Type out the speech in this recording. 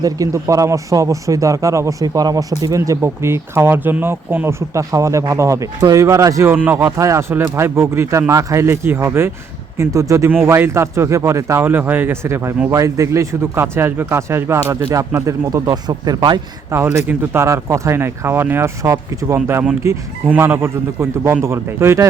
কিন্তু পরামর্শ অবশ্যই দরকার, অবশ্যই পরামর্শ দিবেন যে বকরি খাওয়ার জন্য কোন ওষুধটা খাওয়ালে ভালো হবে। তো এইবার আসি অন্য কথায়। আসলে ভাই বকরিটা না খাইলে কি হবে, কিন্তু যদি মোবাইল তার চোখে পড়ে তাহলে হয়ে গেছে রে ভাই। মোবাইল দেখলেই শুধু কাছে আসবে কাছে আসবে। আর যদি আপনাদের মতো দর্শকদের পায় তাহলে কিন্তু তার আর কথাই নাই, খাওয়া নেওয়া সব কিছু বন্ধ, এমনকি ঘুমানো পর্যন্ত কিন্তু বন্ধ করে দেয়। তো এটাই।